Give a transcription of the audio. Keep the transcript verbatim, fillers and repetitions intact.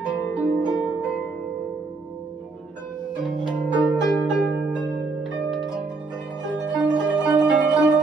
(no speech)